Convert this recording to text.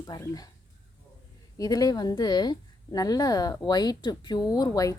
பாருங்கள், இதிலே வந்து நல்ல white, pure white.